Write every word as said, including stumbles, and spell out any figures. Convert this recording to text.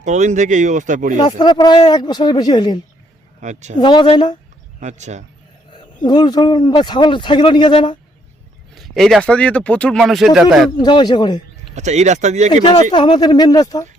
কতদিন থেকে এই অবস্থায় পড়ে আছে? রাস্তাটা প্রায় এক বছরের বেশি হইলেন। আচ্ছা। যাওয়া যায় না। আচ্ছা। গরু টরু বা ছাগল সাইকেলও নিয়ে যায় না। এই রাস্তা দিয়ে তো প্রচুর মানুষের যাতায়াত। প্রচুর যাওয়া আসা করে। আচ্ছা, এই রাস্তা দিয়ে কি মানুষ এটা রাস্তা আমাদের মেন রাস্তা।